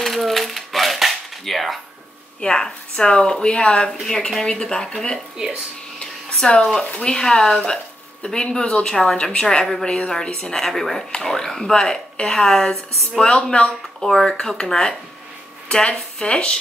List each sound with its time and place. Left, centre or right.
0.0 s typewriter: centre
2.4 s a woman's voice: centre
4.0 s a woman's voice: centre
5.9 s a sound: centre
7.0 s a woman's voice: centre
10.6 s a woman's voice: centre; by 13.7 s left
14.0 s a woman's voice: centre